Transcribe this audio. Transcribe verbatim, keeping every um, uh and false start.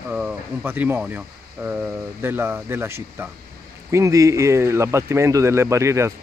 un patrimonio eh, della, della città. Quindi eh, l'abbattimento delle barriere.